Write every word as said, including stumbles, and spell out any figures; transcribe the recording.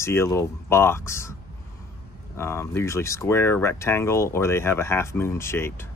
See a little box. Um, they're usually square, rectangle, or they have a half moon shaped.